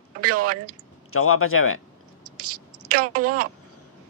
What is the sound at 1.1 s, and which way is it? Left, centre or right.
Speech, left.